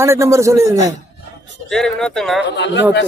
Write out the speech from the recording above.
Contact number சொல்லிடுங்க. பேரு வினோத்துங்கண்ணா. வினோத்.